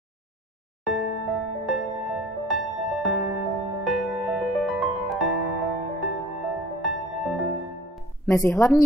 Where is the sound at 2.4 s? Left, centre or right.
Centre.